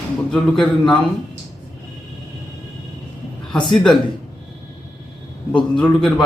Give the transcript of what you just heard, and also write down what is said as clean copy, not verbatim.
ভদ্রলোকের নাম হাসিদ আলী। ভদ্রলোকের।